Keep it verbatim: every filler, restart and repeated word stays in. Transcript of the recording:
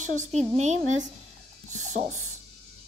IShowSpeed name is Sauce.